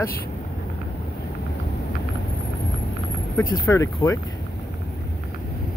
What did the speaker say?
Which is fairly quick.